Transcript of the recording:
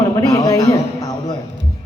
ออกมาได้ยังไงเนี่ย เตาด้วย